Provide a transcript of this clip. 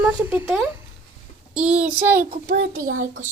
Можу піти і це і купити яйко.